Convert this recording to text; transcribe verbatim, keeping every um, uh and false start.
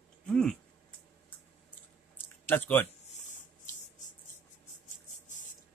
Mmm. That's good.